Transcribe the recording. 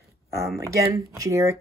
Again, generic.